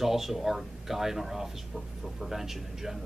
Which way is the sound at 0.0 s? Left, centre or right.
Centre.